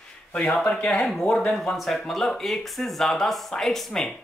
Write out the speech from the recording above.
और यहाँ पर क्या है, more than one site, मतलब एक से ज्यादा साइट्स में।